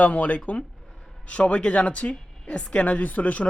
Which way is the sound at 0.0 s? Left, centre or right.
Left.